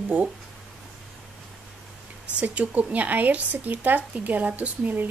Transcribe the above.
Bubuk secukupnya air sekitar 300 ml.